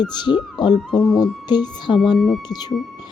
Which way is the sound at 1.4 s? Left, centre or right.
Centre.